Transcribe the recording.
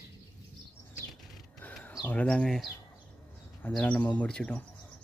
அவ்வளோதாங்க, அதெல்லாம் நம்ம முடிச்சிட்டோம்.